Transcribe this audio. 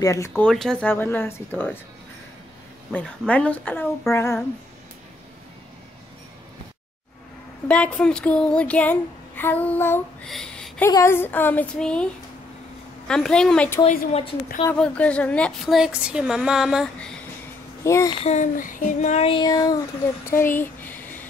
Limpiar las colchas, sábanas y todo eso. Bueno, manos a la obra. Back from school again. Hello. Hey guys, it's me. I'm playing with my toys and watching Powerpuff Girls on Netflix. Here, my mama. Yeah, here's Mario, little Teddy.